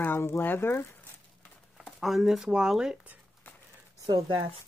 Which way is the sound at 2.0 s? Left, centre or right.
Centre.